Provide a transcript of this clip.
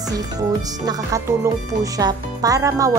Seafoods, nakakatulong po siya para mawala.